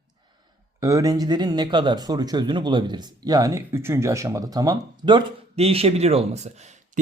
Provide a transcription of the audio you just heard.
Öğrencilerin ne kadar soru çözdüğünü bulabiliriz. Yani 3. aşamada tamam. 4. Değişebilir olması.